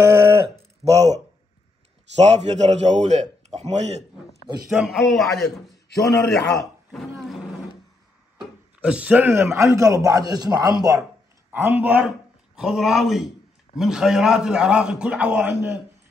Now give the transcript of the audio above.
باوع صافية درجه أولى. حميد اشتم الله عليك، شلون الريحة؟ السلم على القلب. بعد اسمه عنبر، عنبر خضراوي من خيرات العراق، كل عوائلنا.